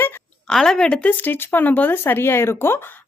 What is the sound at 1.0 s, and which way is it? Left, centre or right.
Speech, left.